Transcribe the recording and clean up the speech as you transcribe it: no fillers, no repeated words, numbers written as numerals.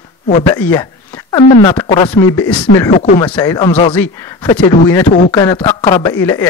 وبائية. أما الناطق الرسمي باسم الحكومة سعيد أمزازي فتدوينته كانت أقرب إلى.